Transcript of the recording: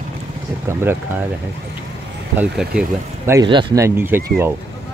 ये कमरा खा रहे हैं, फल कटे हुए। भाई रस ना नीचे चुआओ।